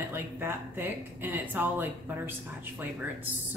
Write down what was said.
Like that thick, and it's all like butterscotch flavor. It's